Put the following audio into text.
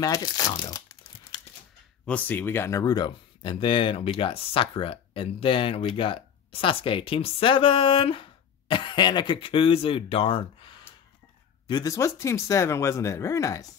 Magic? I don't know. We'll see. We got Naruto, and then we got Sakura, and then we got Sasuke, Team 7, and a Kakuzu. Darn. Dude, this was Team 7, wasn't it? Very nice.